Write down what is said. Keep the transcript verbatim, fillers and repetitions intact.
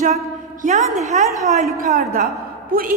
Yani her halükarda bu